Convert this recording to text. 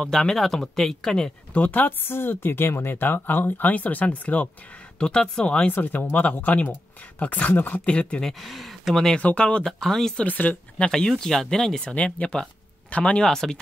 ダメだと思って、一回ね、ドタ2っていうゲームをね、アンインストールしたんですけど、ドタ2をアンインストールしてもまだ他にもたくさん残っているっていうね。でもね、そこからアンインストールする、なんか勇気が出ないんですよね。やっぱ、たまには遊びたい。